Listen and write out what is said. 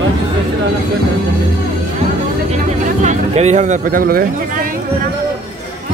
¿Qué dijeron del espectáculo qué?